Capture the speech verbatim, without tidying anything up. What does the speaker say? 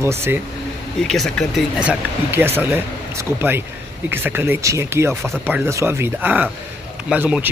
Você e que essa cante, essa, e que essa, né? Desculpa aí. E que essa canetinha aqui, ó, faça parte da sua vida. Ah, mais um motivo.